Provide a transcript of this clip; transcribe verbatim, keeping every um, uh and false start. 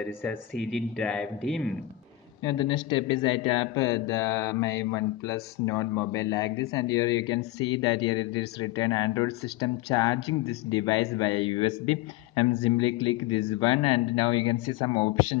There is a C D drive D I M. Now the next step is I tap uh, the my OnePlus Nord mobile like this, and here you can see that here it is written Android system charging this device via U S B. I'm simply click this one, and now you can see some options.